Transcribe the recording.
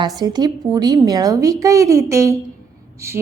પાસેથી પૂરી મેળવવી કઈ રીતે?